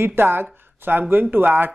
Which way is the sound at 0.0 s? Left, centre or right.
Right.